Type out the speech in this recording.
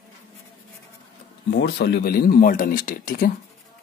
More soluble in molten state, ठीक है।